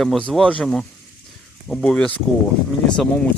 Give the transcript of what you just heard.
Зважимо обов'язково. Мені самому.